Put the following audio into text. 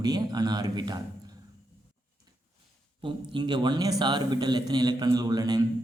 அணு ஆர்பிட்டால். இங்கே 1s orbital எத்தனை எலக்ட்ரான்கள் உள்ளன?